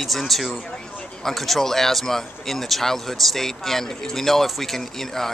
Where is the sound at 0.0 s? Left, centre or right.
Centre.